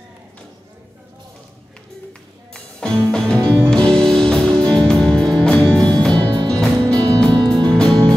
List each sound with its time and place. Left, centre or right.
2.5 s music: centre
6.2 s music: right
6.6 s music: centre